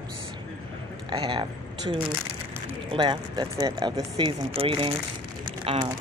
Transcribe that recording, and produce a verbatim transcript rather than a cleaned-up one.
I have two left. That's it of the season greetings. Um,